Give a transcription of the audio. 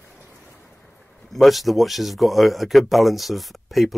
Most of the watches have got a good balance of people.